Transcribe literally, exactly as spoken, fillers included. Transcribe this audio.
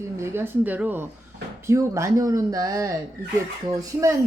지금 얘기하신 대로 비 많이 오는 날 이게 더 심한.